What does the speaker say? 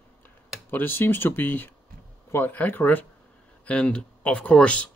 But it seems to be quite accurate. And of course,